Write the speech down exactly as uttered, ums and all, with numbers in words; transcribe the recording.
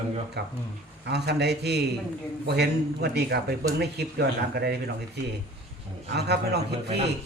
ครับ เอาท่านใดที่บ่เห็นวันนี้ก็ไปเบิ่งในคลิปย้อนหลังก็ได้พี่น้อง FC เอาครับพี่น้องคลิปที่